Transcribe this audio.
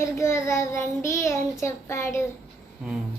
మీరు కూడా రండి అని చెప్పాడు.